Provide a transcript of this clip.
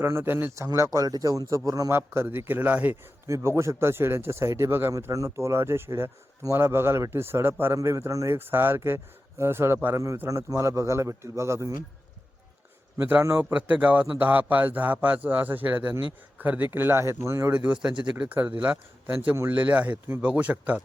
मित्रांनो, त्यांनी चांगल्या क्वालिटीच्या उंच पूर्ण माप खरेदी केलेला आहे. तुम्ही बघू शकता, शेळ्यांच्या साईटी बघा मित्रांनो. तोलाच्या शेळ्या तुम्हाला बघायला भेटतील. सडं पारंबे मित्रांनो, एक सारखे सडं पारंबे मित्रांनो तुम्हाला बघायला भेटतील. बघा तुम्ही मित्रांनो, प्रत्येक गावातून 10 5 10 5 अशा शेळ्या त्यांनी खरेदी केलेल्या आहेत. म्हणून एवढे दिवस त्यांच्या तिकडे खरेदीला त्यांचे मुललेले आहेत. तुम्ही बघू शकता.